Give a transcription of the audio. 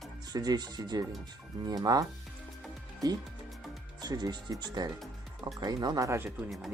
39 nie ma. I 34. Ok, no na razie tu nie ma.